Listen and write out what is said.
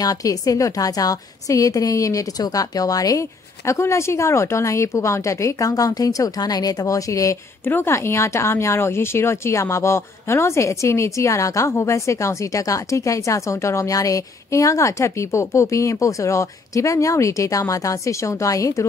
အားဖြင့် စစ်လွတ်ထားကြောင်း စစ်ရေးသတင်းရင်းမြစ်တချို့က ပြောပါတယ်။ အခုလက်ရှိကတော့ တော်လှန်ရေးပူးပေါင်းတပ်တွေ ကောင်းကောင်းထိန်းချုပ်ထားနိုင်တဲ့သဘောရှိတယ်။ သူတို့ကအင်အားတအားများတော့ ရေရှည်တော့ကြည့်ရမှာပေါ့။ လောလောဆယ်အခြေအနေကြည့်ရတာက ဟိုဘက်စစ်ကောင်စီတပ်ကအထိခိုက်အကျဆုံးတော်တော်များတယ်။ အင်အားကထပ်ပြီးပို့ပို့ပြီးရင်ပို့ဆိုတော့ ဒီဘက်မြောက်ရီဒေတာမှာသာစစ်ရှုံးသွားရင် သူ